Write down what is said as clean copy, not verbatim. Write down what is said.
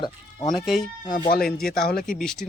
অনেকেই বলেন যে তাহলে কি বৃষ্টির